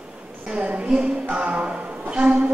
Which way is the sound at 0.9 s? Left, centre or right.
Centre.